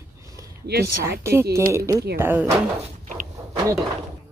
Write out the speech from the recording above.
Thì chả kia chị đứa tự đi.